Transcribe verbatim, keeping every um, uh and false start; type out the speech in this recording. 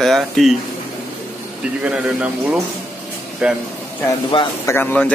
Saya di Diki Fernando enam puluh dan jangan lupa tekan lonceng.